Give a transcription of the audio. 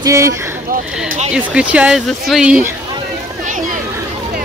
И скучаю за своими.